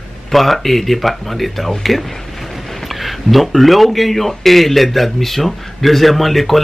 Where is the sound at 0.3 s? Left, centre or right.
Centre.